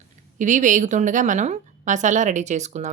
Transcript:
ఇది వేగుతుండగా మనం మసాలా రెడీ చేసుకుందాం.